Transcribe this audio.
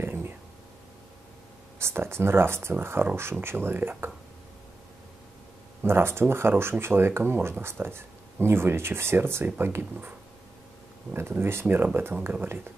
Стать нравственно хорошим человеком. Нравственно хорошим человеком можно стать, не вылечив сердце и погибнув. Этот весь мир об этом говорит.